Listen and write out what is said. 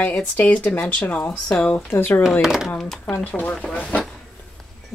It stays dimensional, so those are really fun to work with.